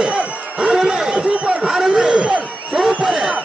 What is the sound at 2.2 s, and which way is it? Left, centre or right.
Crowd, right.